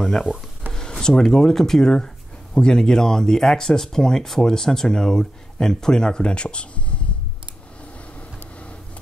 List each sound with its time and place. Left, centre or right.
0.3 s speech: centre
0.7 s speech: centre